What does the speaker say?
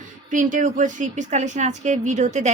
প্রিন্টের উপরে three piece collection আজকে ভিডিওতে।